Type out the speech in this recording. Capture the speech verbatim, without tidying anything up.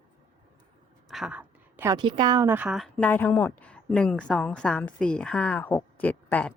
ค่ะ แถวที่เก้านะคะ ได้ทั้งหมด หนึ่ง สอง สาม สี่ ห้า หก เจ็ด แปด